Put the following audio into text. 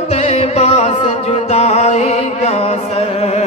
तैबा से जुदाई का असर।